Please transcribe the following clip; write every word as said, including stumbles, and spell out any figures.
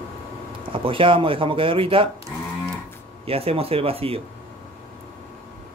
Apoyamos, dejamos que derrita y hacemos el vacío.